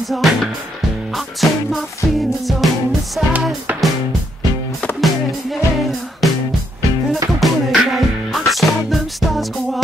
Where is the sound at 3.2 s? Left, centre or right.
Centre.